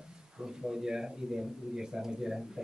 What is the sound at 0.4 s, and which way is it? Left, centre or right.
Speech, centre.